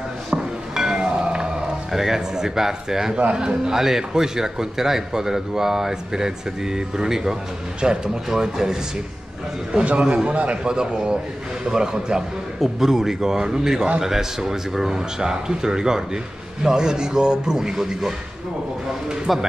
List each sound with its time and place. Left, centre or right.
0.3 s cat: centre
1.9 s a man's voice: centre
9.8 s a man's voice: right
10.3 s a man's voice: right
10.6 s a man's voice: centre
12.5 s a man's voice: centre
19.3 s speech: centre